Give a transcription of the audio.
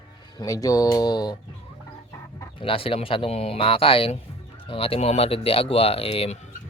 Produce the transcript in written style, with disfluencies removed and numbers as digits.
Medyo wala sila masyadong makakain. Ang ating mga Madre de Agua eh.